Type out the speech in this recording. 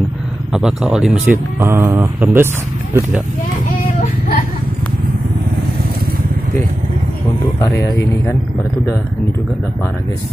Apakah oli mesin rembes? Itu tidak. Oke, untuk area ini kan berarti udah ini juga udah parah guys.